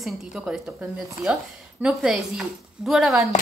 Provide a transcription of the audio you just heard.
Sentito che ho detto per mio zio. Ne ho presi due alla vaniglia.